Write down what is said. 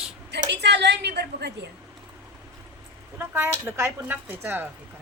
थंडी चालू आहे, मी बर्फ खाते. तुला काय आपलं काय पण लागतंय.